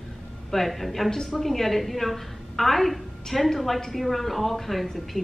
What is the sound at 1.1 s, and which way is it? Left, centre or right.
Speech, centre.